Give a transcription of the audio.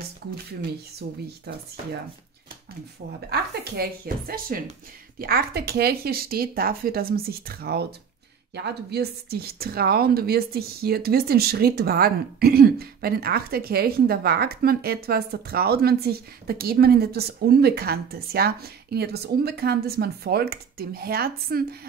Ist gut für mich, so wie ich das hier vorhabe. Acht der Kelche, sehr schön. Die Acht der Kelche steht dafür, dass man sich traut. Ja, du wirst dich trauen, du wirst den Schritt wagen. Bei den Acht der Kelchen, da wagt man etwas, da traut man sich, da geht man in etwas Unbekanntes, ja. In etwas Unbekanntes, man folgt dem Herzen.